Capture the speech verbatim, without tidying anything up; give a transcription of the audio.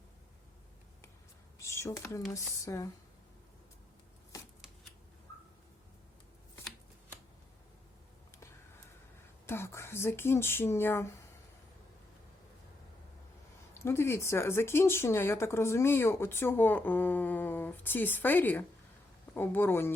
Що принесе? Так, закінчення. Ну, дивіться, закінчення, я так розумію, оцього о, в цій сфері оборонній.